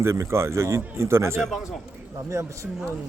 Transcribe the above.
됩니까? 저 인터넷에. 남해안 신문.